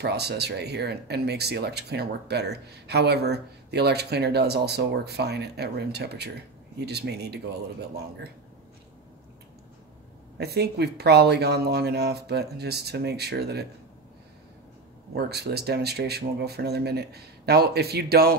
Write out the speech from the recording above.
Process right here and makes the electrocleaner work better. However, the electrocleaner does also work fine at room temperature. You just may need to go a little bit longer. I think we've probably gone long enough, but just to make sure that it works for this demonstration, we'll go for another minute. Now, if you don't